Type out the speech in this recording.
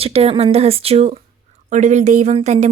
മന്ദഹസിച്ചു. ഒടുവിൽ ദൈവം തന്റെ